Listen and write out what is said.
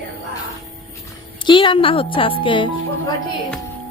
কি রান্না হচ্ছে আজকে?